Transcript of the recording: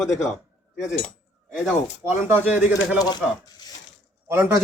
দেখে নাও, ঠিক আছে? এই দেখো কলমটা হচ্ছে এদিকে দেখে নাও কতটা কলমটা।